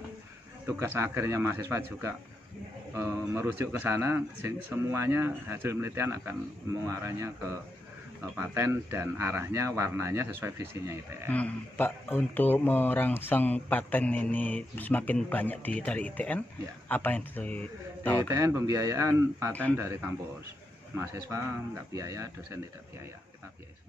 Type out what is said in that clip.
Tugas akhirnya mahasiswa juga merujuk ke sana, semuanya hasil penelitian akan mengarahnya ke paten dan arahnya, warnanya sesuai visinya ITN. Pak, untuk merangsang paten ini semakin banyak dari ITN, ya. Apa yang di ITN pembiayaan paten dari kampus, mahasiswa nggak biaya, dosen tidak biaya, kita biaya.